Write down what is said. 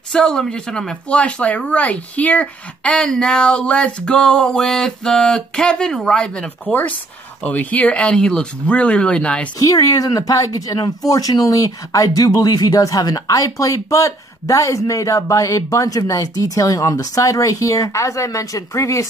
So let me just turn on my flashlight right here. And now let's go with Kevin Ryvan, of course, over here, and he looks really, really nice. Here he is in the package, and unfortunately, I do believe he does have an eye plate, but that is made up by a bunch of nice detailing on the side right here. As I mentioned previously,